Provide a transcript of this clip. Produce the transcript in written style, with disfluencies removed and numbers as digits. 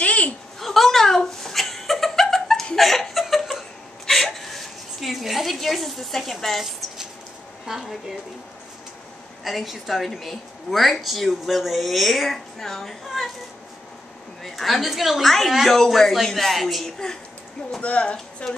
Oh no! Excuse me. I think yours is the second best. Haha, Gabby. I think she's talking to me. Weren't you, Lily? No. I'm just gonna leave that I know where just like you that. sleep. Well, duh. So.